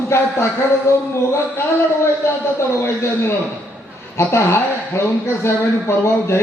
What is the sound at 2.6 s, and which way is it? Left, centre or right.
Speech, left.